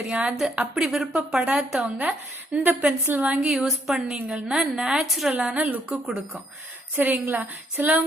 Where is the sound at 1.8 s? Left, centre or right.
Right.